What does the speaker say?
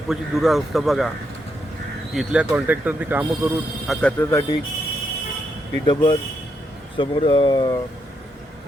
डेपोची दुरावस्था बघा. इथल्या कॉन्ट्रॅक्टरनी कामं करून हा कचऱ्यासाठी ही डबर समोर.